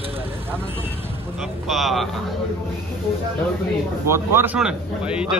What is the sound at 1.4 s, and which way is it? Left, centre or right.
Speech, centre.